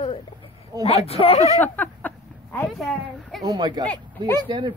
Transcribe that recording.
Oh my gosh. I turn. Oh my gosh. Leah, stand in.